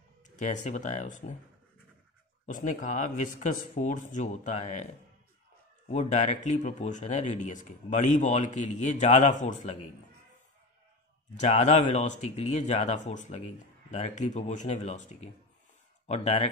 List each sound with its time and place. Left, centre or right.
0.4 s speech: left
2.4 s speech: left
5.9 s speech: left
11.3 s speech: left
16.1 s speech: left